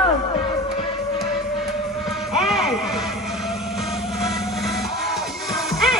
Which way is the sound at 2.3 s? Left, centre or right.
Centre.